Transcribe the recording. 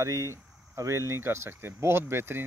Avail नहीं कर सकते। बहुत बेहतरीन।